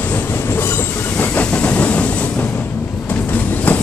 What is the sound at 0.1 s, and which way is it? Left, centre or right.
Train, left.